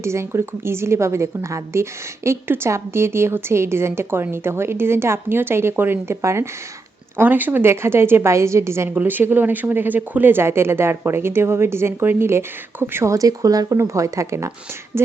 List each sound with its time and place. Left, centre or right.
0.0 s a woman's voice: right
7.2 s a woman's voice: right
9.0 s a woman's voice: right
13.1 s speech: right
13.7 s a woman's voice: right